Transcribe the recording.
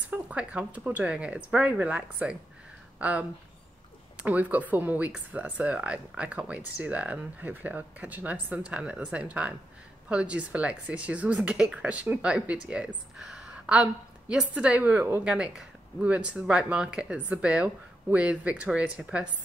Felt quite comfortable doing it. It's very relaxing. We've got 4 more weeks of that, so I can't wait to do that, and hopefully I'll catch a nice suntan at the same time. Apologies for Lexi, she's always gate crashing my videos. Yesterday we were at Organic, we went to the Right Market at Zabeel with Victoria Tippus.